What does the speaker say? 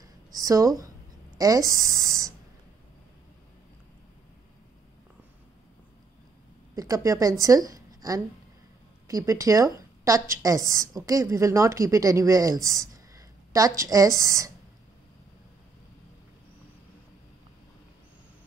So S, pick up your pencil and keep it here. Touch S. Okay, we will not keep it anywhere else. Touch S.